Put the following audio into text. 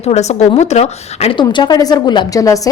थोडंसं गोमूत्र आणि तुमच्याकडे जर गुलाबजल असेल.